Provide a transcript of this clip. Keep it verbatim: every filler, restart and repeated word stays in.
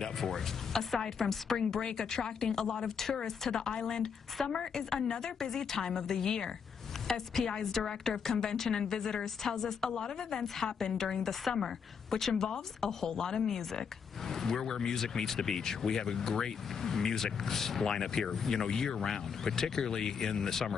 Up for it. Aside from spring break attracting a lot of tourists to the island, summer is another busy time of the year. S P I's Director of Convention and Visitors tells us a lot of events happen during the summer, which involves a whole lot of music. We're where music meets the beach. We have a great music lineup here, you know, year round, particularly in the summer.